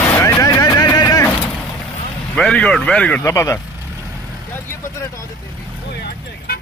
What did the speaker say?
जाए जाए जाए जाए जाए जाए। Very good, very good, जबरदस्त। यार ये पत्थर हटा देते हैं।